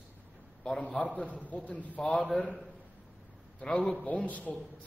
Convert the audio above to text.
Barmhartige God en Vader, troue bondsgod.